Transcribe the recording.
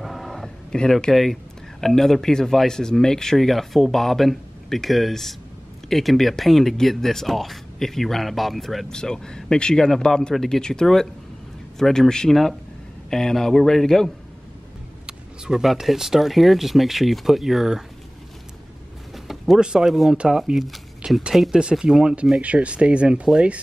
You can hit okay. Another piece of advice is make sure you got a full bobbin, because it can be a pain to get this off if you run out of bobbin thread. So make sure you got enough bobbin thread to get you through it. Thread your machine up, and we're ready to go. So we're about to hit start here. Just make sure you put your water soluble on top. You can tape this if you want to make sure it stays in place.